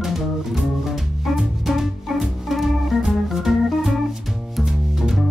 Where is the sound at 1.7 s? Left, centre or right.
Centre.